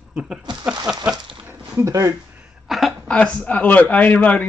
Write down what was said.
Dude, look, I ain't even not